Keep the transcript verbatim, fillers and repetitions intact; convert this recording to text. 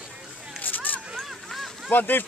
Come on, defense.